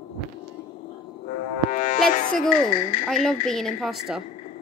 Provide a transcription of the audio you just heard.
Let's go. I love being imposter.